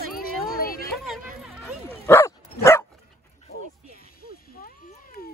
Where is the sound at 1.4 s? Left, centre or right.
Centre.